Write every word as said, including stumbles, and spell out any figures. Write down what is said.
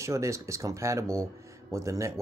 Sure this is compatible with the network.